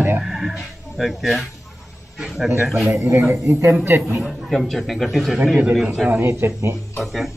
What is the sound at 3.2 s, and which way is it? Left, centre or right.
Speech, right.